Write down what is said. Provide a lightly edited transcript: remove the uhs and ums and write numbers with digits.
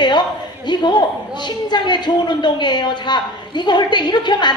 이거 심장에 좋은 운동이에요. 자, 이거 할 때 이렇게 하면 안